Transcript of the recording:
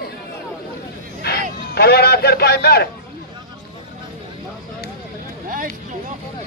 Palwan atlar paýynlar.